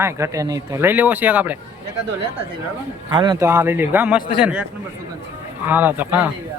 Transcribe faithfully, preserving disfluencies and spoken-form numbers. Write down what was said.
કાંઈ ઘટે નહીં. તો લઈ લેવો છે એક આપણે. એકાદો લેતા જઈએ, હાલો ને. હાલ ને, તો આ લઈ લેવી. કા મસ્ત છે ને? એક નંબર સુગંધ છે. હાલો તો કાં.